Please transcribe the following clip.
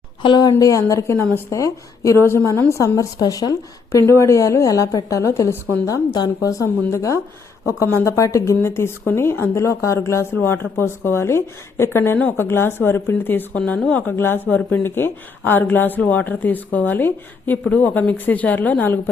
Hello అండి, అందరికీ నమస్తే. ఈరోజు మనం సమ్మర్ స్పెషల్ పిండి వడియాలు ఎలా పెట్టాలో తెలుసుకుందాం. దానికోసం ముందుగా ఒక మందపాటి గిన్నె తీసుకుని అందులో ఒక 6 గ్లాసులు వాటర్ పోసుకోవాలి. ఇక్కడ నేను ఒక గ్లాసు వరిపిండి తీసుకున్నాను. ఒక గ్లాసు వరిపిండికి 6 గ్లాసులు వాటర్ తీసుకోవాలి. ఇప్పుడు ఒక మిక్సీ జార్లో 4.